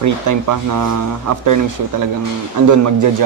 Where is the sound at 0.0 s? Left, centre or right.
Right.